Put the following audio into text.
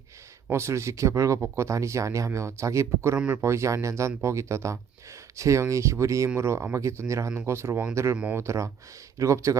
옷을 지켜 벌거벗고 다니지 아니하며 자기 부끄러움을 보이지 아니한 자는 복이 있도다. 세 영이 히브리인으로 아마겟돈이라 하는 곳으로 왕들을 모으더라. 일곱째가.